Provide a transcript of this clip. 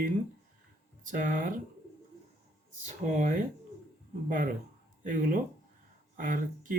3, 4, 6, 12 এগুলো। আর কি।